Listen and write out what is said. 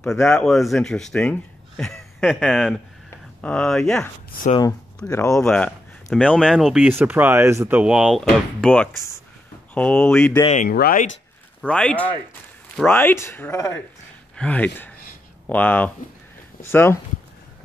But that was interesting. And yeah, so look at all that. The mailman will be surprised at the wall of books. Holy dang, right? Right? Right. Right? Right. Right. Wow. So,